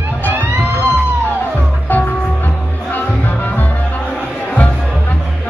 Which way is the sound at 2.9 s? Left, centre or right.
Left.